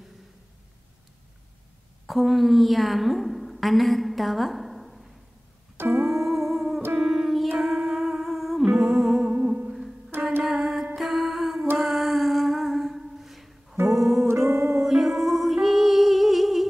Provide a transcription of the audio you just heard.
今夜もあなたは、今夜もあなたはほろ酔い。